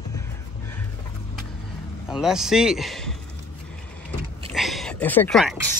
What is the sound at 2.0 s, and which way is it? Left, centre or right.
Speech, centre.